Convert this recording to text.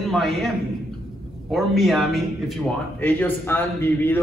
Miami, or Miami if you want. Ellos han vivido.